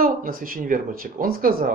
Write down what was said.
На священні вербочек, он сказал.